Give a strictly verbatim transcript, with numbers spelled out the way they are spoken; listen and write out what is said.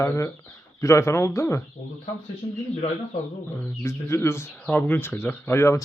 Yani bir ay falan oldu, değil mi? Oldu, tam seçim günü bir aydan fazla oldu. Ee, Biz diyoruz ha bugün çıkacak, ha yarın.